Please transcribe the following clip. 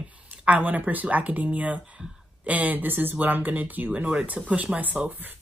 I want to pursue academia, and this is what I'm gonna do in order to push myself.